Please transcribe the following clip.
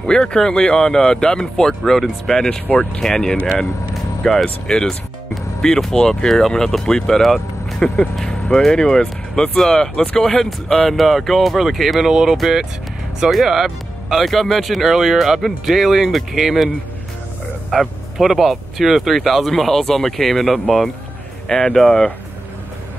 We are currently on Diamond Fork Road in Spanish Fork Canyon, and guys, it is beautiful up here. I'm gonna have to bleep that out. But anyways, let's go ahead and go over the Cayman a little bit. So yeah, like I mentioned earlier, I've been dailying the Cayman. I've put about 2,000 to 3,000 miles on the Cayman a month, and